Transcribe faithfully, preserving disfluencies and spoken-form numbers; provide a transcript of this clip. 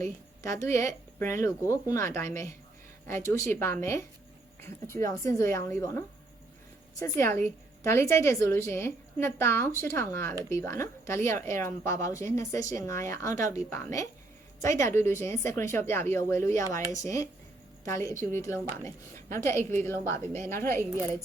လေးဒါသူ့ရဲ့ brand logo ခုနအတိုင်းပဲအဲကြိုးရှည်ပါမယ်အဖြူရောင်စင်စွယ်ရောင်လေးပေါ့နော်ချစ်စရာလေးဒါလေးကြိုက်တယ်ဆိုလို့ရှိရင်နှစ်သောင်းရှစ်ထောင့်ငါးရာပဲပေးပါနော်ဒါလေးကတော့ error မပါပါဘူးရှင်နှစ်ဆယ့်ရှစ် ငါးရာအောက်တောက်တွေပါမယ်ကြိုက်တာတွေ့လို့ရှိရင် screenshot ပြပြီးတော့ဝယ်လို့ရပါတယ်ရှင်ဒါလေးအဖြူလေးတစ်လုံးပါမယ်နောက်ထပ်အိတ်ကလေးတစ်လုံးပါပေးမယ်နောက်ထပ်အိတ်ကလေးကလည်း။